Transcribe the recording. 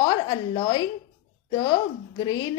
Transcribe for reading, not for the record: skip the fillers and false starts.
allowing the grain.